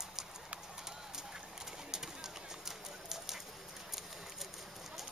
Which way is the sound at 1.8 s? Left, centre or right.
Centre.